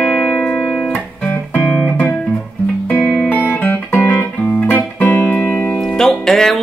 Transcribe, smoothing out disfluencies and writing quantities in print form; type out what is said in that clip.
Então é